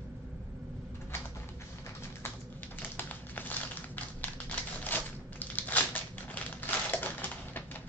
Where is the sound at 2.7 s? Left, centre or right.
Left.